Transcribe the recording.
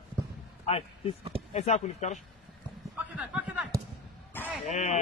Ай, ти си. Е, сега ако не вкараш. Пак е дай, пак е дай! Е.